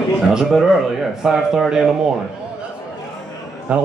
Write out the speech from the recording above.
That was a bit early, yeah, 5:30 in the morning.